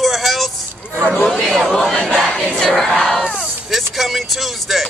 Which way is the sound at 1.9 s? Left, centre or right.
Centre.